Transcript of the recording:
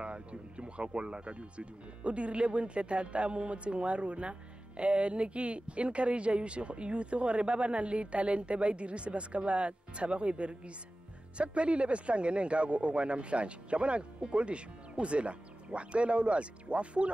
Ke mo gakolola ka dilo tse dingwe. O dirile bontle thata mo motseng wa rona. Ne ke encourage youth gore ba ba nang le talente ba e dirise, ba seka ba tshaba go e berekisa. Sekuphelile besihlangene ngako okwanamhlanje. Yabona-ke uGoldish uze la wacela ulwazi, wafuna.